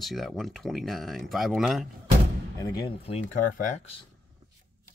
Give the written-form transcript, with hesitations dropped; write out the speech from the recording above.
See that 129,509. And again, clean Carfax.